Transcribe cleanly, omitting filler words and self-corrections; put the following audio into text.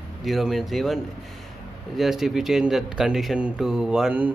0 means even. Just if you change that condition to 1,